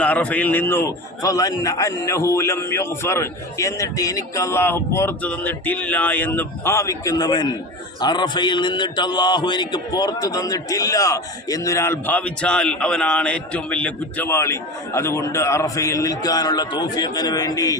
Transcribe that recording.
അറഫയിൽ നിന്നു, ഫളന്ന അന്നഹു ലം യുഗ്ഫർ, എന്നിട്ട് എനിക്ക് അള്ളാഹു പുറത്തു തന്നിട്ടില്ല എന്ന് ഭാവിക്കുന്നവൻ, അറഫയിൽ നിന്നിട്ട് അള്ളാഹു എനിക്ക് പുറത്തു തന്നിട്ടില്ല എന്നൊരാൾ ഭാവിച്ചാൽ അവനാണ് ഏറ്റവും വലിയ കുറ്റവാളി. അതുകൊണ്ട് അറഫയിൽ നിൽക്കാനുള്ള തൗഫീഖിന് വേണ്ടി.